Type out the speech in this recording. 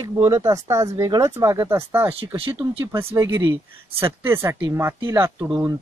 बोलत असता आज वेगळंच वागत असता, अशी कशी तुमची फसवेगिरी? सत्तेसाठी मातीला तुडवून.